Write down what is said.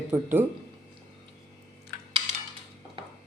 ഇട്ടു.